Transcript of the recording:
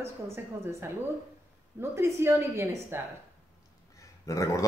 Consejos de salud, nutrición y bienestar. Les recordamos.